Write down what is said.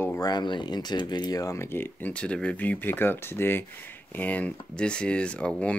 Rambling into the video, I'm gonna get into the review pickup today, and this is a